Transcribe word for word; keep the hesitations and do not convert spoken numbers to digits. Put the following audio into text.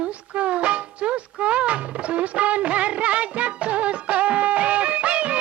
చూసుకో చూసుకో చూసుకో నా రాజా చూసుకో.